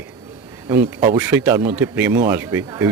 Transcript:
এবং অবশ্যই তার মধ্যে প্রেমও আসবে।